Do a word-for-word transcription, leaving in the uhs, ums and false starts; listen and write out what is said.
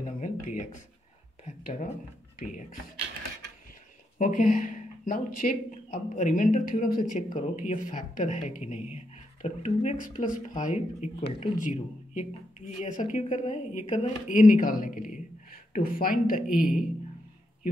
Polynomial P x, factor of P x. Okay, now check, अब remainder theorem से check करो कि ये फैक्टर है कि नहीं है। तो two x plus five equal to zero, ये ये ऐसा क्यों कर रहे हैं? ये कर रहे हैं ए निकालने के लिए, to find the A.